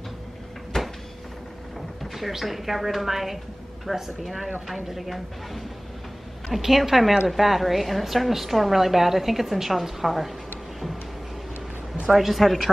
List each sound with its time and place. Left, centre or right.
0.7 s cupboard open or close: centre
2.1 s a woman's voice: centre
12.1 s a woman's voice: centre